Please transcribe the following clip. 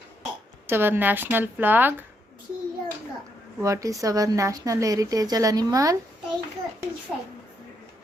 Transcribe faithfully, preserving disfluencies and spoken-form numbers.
Our national flag? Tiranga. What is our national heritageal animal? Tiger, elephant.